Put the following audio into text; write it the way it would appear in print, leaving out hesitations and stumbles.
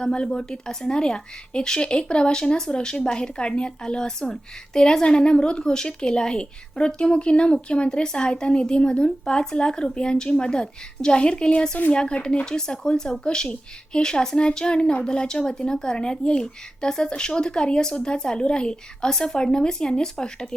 कमल बोटीत असणाऱ्या 101 प्रवाशांना सुरक्षित बाहेर काढण्यात आलं असून 13 जणांना मृत घोषित केलं आहे. मृत्युमुखींना मुख्यमंत्री सहायता निधीमधून 5 लाख रुपयांची मदत जाहीर केली असून या घटनेची सखोल चौकशी ही शासनाच्या आणि नौदलाच्या वतीनं करण्यात येईल, तसंच शोधकार्यसुद्धा चालू राहील, असं फडणवीस यांनी स्पष्ट केलं.